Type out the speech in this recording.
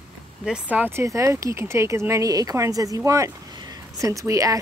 This sawtooth oak, you can take as many acorns as you want, since we